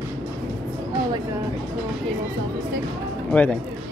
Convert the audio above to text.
Oh, like a little cable selfie stick? What do you think?